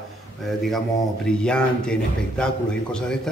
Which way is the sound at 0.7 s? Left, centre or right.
Centre.